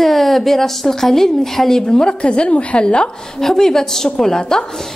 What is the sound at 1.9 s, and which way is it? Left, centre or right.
A woman's voice, left.